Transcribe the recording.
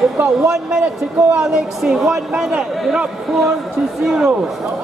You've got 1 minute to go, Alexei. 1 minute. You're up 4-0.